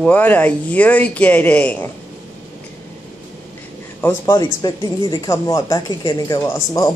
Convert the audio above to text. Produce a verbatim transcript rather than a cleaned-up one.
What are you getting? I was part expecting you to come right back again and go ask Mum.